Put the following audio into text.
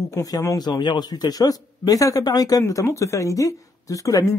Confirmant que nous avons bien reçu telle chose, mais ça permet quand même notamment de se faire une idée de ce que la mine.